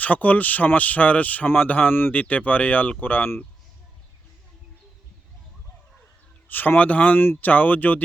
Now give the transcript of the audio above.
সকল সমস্যার সমাধান দিতে পারে আল কোরআন। সমাধান চাও যদি।